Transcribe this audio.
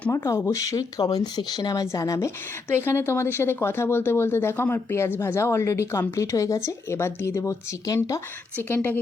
একমত অবশ্যই কমেন্ট সেকশনে আমায় জানাবে। তো এখানে তোমাদের সাথে কথা বলতে বলতে দেখো আমার পেঁয়াজ ভাজা অলরেডি কমপ্লিট হয়ে গেছে। এবার দিয়ে দেবো চিকেনটাকে।